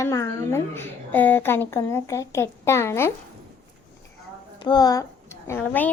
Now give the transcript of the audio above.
മാമൻ കണിക്കൊന്നൊക്കെ കെട്ടാണ്. അപ്പോൾ ഞങ്ങൾ ഭയങ്കര.